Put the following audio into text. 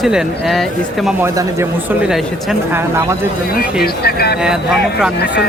ছিলেন ইজতেমা ময়দানে যে মুসল্লিরা এসেছেন নামাজের জন্য, সেই ধর্মপ্রাণ মুসল্লি।